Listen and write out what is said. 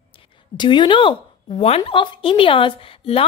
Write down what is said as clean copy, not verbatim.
Do you know one of India's